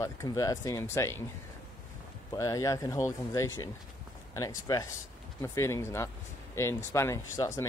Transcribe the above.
Like convert everything I'm saying, but yeah, I can hold a conversation and express my feelings and that in Spanish. So that's the main.